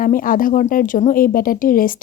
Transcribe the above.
আমি আধা ঘন্টার জন্য এই ব্যাটারটি রেস্টে।